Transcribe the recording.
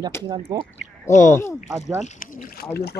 Inaksinan ko. Oo. Adyan. Ayun pa.